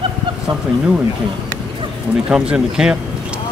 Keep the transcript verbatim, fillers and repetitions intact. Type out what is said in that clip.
Something new in camp. When he comes into camp,